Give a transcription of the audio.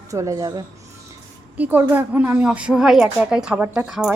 চলে যাবে। কি করবো এখন, আমি অসহায়, একা একাই খাবারটা খাওয়াই।